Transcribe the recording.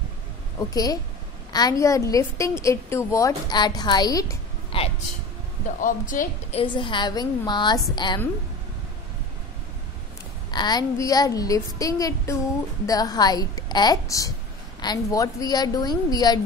Okay, and you are lifting it to what? At height h. The object is having mass m and we are lifting it to the height h, and what we are doing? We are